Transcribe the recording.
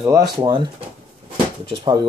The last one, which is probably